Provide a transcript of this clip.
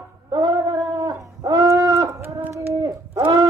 जवळ जरा. राणी.